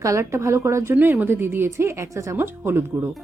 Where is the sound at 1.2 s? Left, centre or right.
Right.